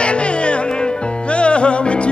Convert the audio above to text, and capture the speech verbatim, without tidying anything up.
In love with you.